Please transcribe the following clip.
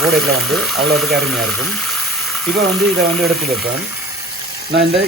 போடைக்குள்ள வந்து அவ்வளோத்துக்கு அருமையாக இருக்கும். இப்போ வந்து இதை வந்து எடுத்து வைப்பேன். நான் இந்த.